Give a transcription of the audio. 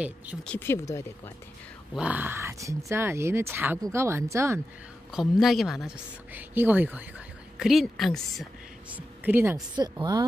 좀 깊이 묻어야 될 것 같아. 와, 진짜 얘는 자구가 완전 겁나게 많아졌어. 이거 그린 앙스. 그린 앙스. 와.